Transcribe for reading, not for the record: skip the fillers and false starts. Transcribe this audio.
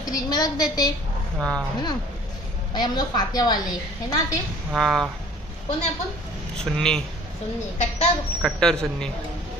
Fridge में रख देते। हाँ। है ना भाई, हम लोग फातिहा वाले है ना आतिफ? हाँ। कौन है अपन? सुन्नी। सुन्नी कट्टर। कट्टर सुन्नी।